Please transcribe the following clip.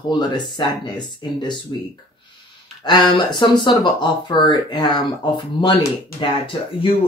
Whole lot of sadness in this week. Some sort of an offer of money that you